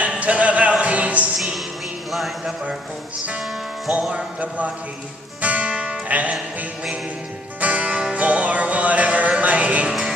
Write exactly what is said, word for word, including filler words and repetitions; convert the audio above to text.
To the Valdez Sea we lined up our boats, formed a blockade, and we waited for whatever might.